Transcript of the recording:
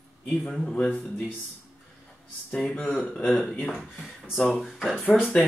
Even with this stable, so at first they